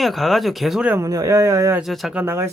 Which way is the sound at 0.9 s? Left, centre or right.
Right.